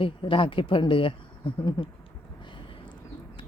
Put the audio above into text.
రాఖీ పండుగ.